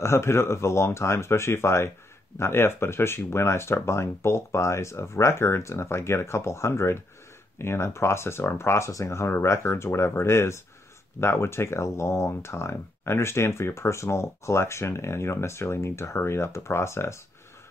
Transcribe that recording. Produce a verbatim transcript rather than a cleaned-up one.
a bit of a long time, especially if I, not if, but especially when I start buying bulk buys of records, and if I get a couple hundred and I process, or I'm processing a hundred records or whatever it is, that would take a long time. I understand for your personal collection and you don't necessarily need to hurry up the process.